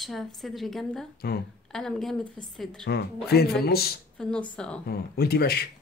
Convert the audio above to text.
في صدري جامدة. ألم جامد في الصدر. فين؟ في النص؟ في النص آه. وانت ماشية؟